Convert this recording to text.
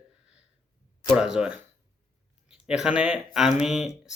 পরাজয়। এখানে আমি।